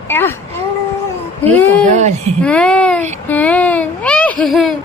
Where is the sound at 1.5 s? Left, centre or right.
Centre.